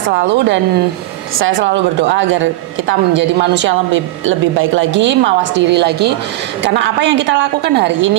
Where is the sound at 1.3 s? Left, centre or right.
Right.